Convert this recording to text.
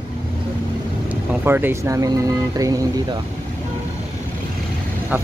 Pang 4 days namin training dito.